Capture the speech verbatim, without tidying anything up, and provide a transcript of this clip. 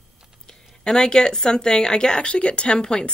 And I get something, I get actually get ten point